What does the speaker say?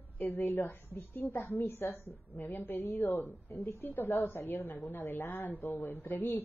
De las distintas misas, me habían pedido, en distintos lados salieron algún adelanto o entrevistas.